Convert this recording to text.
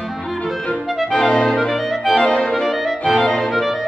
(no speech)